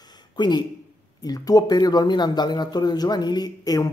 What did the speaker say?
Quindi il tuo periodo al Milan da allenatore delle giovanili è un